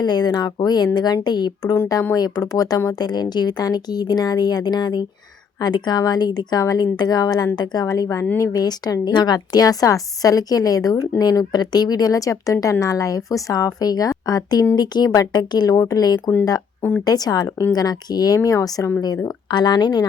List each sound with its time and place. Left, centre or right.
0.0 s speech: left
2.1 s speech: left
8.4 s a woman's voice: left
19.5 s speech: left